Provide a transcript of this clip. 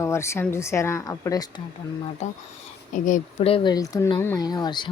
వర్షం చూసారా, అప్పుడే స్టార్ట్ అనమాట. ఇక ఇప్పుడే వెళ్తున్నాం, అయినా వర్షం.